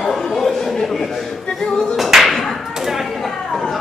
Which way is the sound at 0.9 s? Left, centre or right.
Centre.